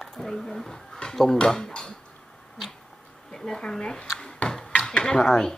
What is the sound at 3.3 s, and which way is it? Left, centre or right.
Speech, centre.